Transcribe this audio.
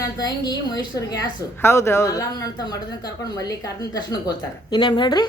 ತಂಗಿ ಮೈಸೂರು ಗ್ಯಾಸು. ಹೌದು ಹೌದು. ಮಲ್ಲಮ್ಮನಂತ ಮಡದನ್ನ ಕರ್ಕೊಂಡು ಮಲ್ಲಿಕಾರ್ಜುನ ದರ್ಶನಕ್ಕೆ ಹೋಗ್ತಾರೆ. ಇನ್ನೊಮ್ಮೆ ಹೇಳ್ರಿ.